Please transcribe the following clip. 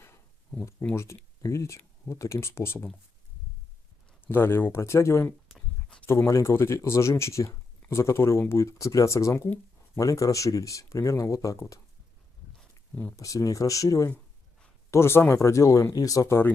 Вот, вы можете видеть вот таким способом. Далее его протягиваем, чтобы маленько вот эти зажимчики, за которые он будет цепляться к замку, маленько расширились. Примерно вот так вот. Посильнее их расшириваем. То же самое проделываем и со вторым.